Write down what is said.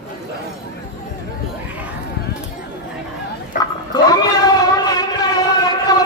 9వ round.